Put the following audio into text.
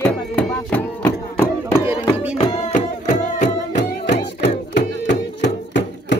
No quiere ni vino.